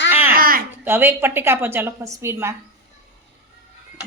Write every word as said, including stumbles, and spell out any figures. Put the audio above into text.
આઠ. તો હવે એક પટ્ટી કાપો, ચાલો સ્પીડમાં.